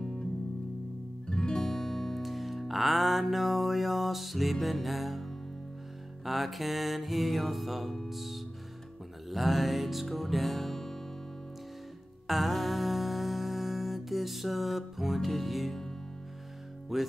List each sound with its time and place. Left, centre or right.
1.2 s music: left
2.2 s music: centre
6.2 s music: centre
12.3 s music: centre
16.9 s music: centre